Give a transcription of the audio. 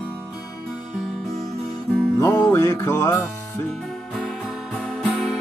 Новые классы.